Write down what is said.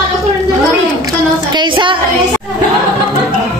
Kaysa.